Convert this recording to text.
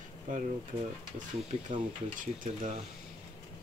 Pare rău că sunt un pic cam încălcite, dar.